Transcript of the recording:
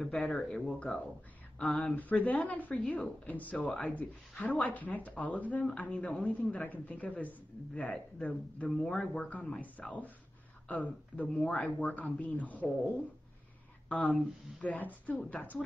The better it will go for them and for you. And so how do I connect all of them? I mean, the only thing that I can think of is that the more I work on myself, the more I work on being whole, that's what